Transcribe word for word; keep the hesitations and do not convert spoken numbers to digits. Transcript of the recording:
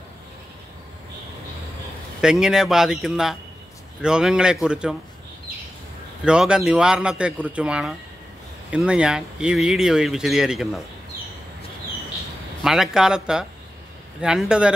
തെങ്ങിനെ ബാധിക്കുന്ന രോഗങ്ങളെക്കുറിച്ചും രോഗനിവാരണത്തെക്കുറിച്ചുമാണ് ഇന്ന് ഞാൻ ഈ വീഡിയോയിൽ വിശദീകരിക്കുന്നത്. മഴക്കാലത്ത് രണ്ട് തരം.